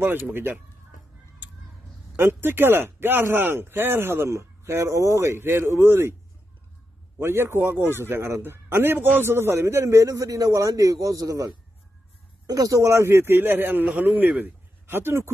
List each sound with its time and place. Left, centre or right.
0.3 s speech: right
2.1 s speech: right
7.2 s a man's voice: right